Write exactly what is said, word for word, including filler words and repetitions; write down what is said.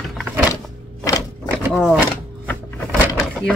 Oh.